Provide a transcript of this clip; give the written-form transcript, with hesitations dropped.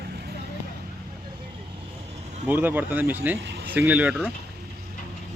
బురద పడుతుంది machine, single elevator.